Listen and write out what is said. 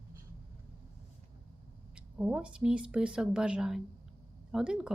Ось мій список бажань. Один.